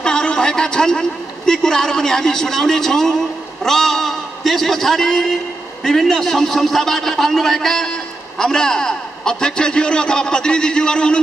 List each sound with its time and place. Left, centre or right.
0.0 s a man's voice: centre